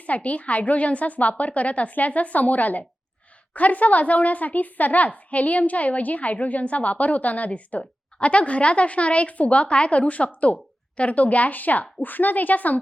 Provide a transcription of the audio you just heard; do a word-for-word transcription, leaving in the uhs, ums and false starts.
साठी हायड्रोजनचाच वापर करत असल्याचं समोर आलंय. खर्च वाचवण्यासाठी सर्रास हेलियमच्या ऐवजी हायड्रोजनचा वापर होताना दिसतोय. आता घरात असणारा एक फुगा काय करू शकतो, तर तो गॅसच्या उष्णतेच्या.